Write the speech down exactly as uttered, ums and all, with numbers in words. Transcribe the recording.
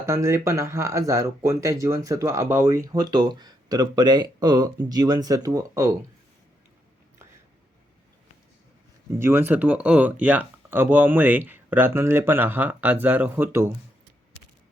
रातांधळेपणा हा आजार कोणत्या जीवनसत्वाअभावी होतो? तर पर्याय अ जीवनसत्व अ. जीवनसत्व अ या अभावामुळे रातांधळेपणा हा आजार होतो.